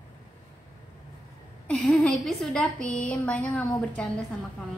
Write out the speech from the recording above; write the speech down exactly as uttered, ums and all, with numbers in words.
Ipi sudah, Pi. Mbaknya nggak mau bercanda sama kamu.